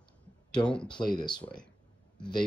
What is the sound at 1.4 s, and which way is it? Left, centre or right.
Speech, centre.